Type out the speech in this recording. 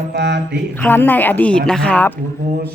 ครั้นในอดีตนะครับ